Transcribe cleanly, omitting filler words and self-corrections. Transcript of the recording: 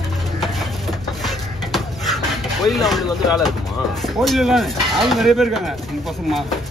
கோயிலில் அவங்களுக்கு வந்து வேலை இருக்குமா? கோயிலெல்லாம் ஆள் நிறைய பேர் இருக்காங்க. எங்கள் பசங்கம்மா.